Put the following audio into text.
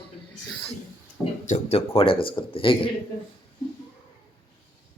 त्या खोड्याकच करते हे का?